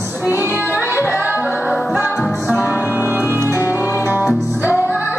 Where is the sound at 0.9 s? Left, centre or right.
Left.